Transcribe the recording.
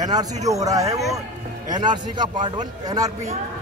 NRC जो हो रहा है वो एनआरसी का पार्ट 1 एनआरपी।